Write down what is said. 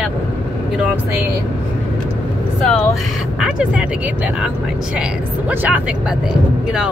You know what I'm saying? So I just had to get that off my chest. What y'all think about that? You know,